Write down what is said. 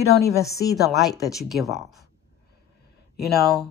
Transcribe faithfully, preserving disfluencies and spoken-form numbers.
You don't even see the light that you give off. You know?